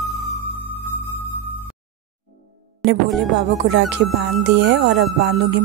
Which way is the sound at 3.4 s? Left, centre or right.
Right.